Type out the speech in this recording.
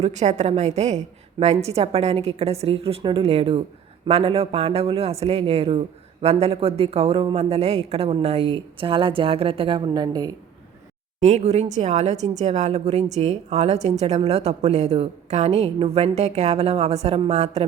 కురుక్షేత్రం అయితే మంచి చెప్పడానికి ఇక్కడ శ్రీకృష్ణుడు లేడు. మనలో పాండవులు అసలే లేరు. వందల కొద్ది కౌరవ మందలే ఇక్కడ ఉన్నాయి. చాలా జాగ్రత్తగా ఉండండి. నీ గురించి ఆలోచించే వాళ్ళ గురించి ఆలోచించడంలో తప్పు లేదు. కానీ నువ్వంటే కేవలం అవసరం మాత్రమే.